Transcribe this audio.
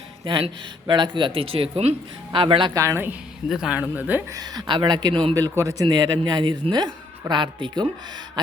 ഞാൻ വിളക്ക് കത്തിച്ച് വെക്കും. ആ വിളക്കാണ് ഇത് കാണുന്നത്. ആ വിളക്കിന് മുമ്പിൽ കുറച്ച് നേരം ഞാനിരുന്ന് പ്രാർത്ഥിക്കും.